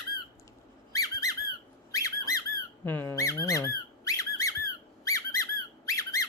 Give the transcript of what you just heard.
อืม